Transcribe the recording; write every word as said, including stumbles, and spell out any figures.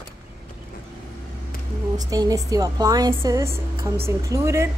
Little stainless steel appliances comes included.